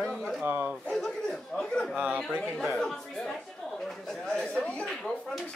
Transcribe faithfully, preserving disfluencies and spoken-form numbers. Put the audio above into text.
Of Hey, look at him! Look at him! uh, Breaking Bad. Almost respectable. I said, you got a girlfriend or